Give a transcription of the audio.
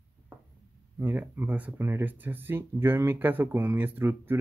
Mira, vas a poner este así. Yo en mi caso, como mi estructura